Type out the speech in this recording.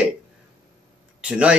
Tonight.